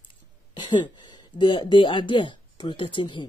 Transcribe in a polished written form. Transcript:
They are there protecting him.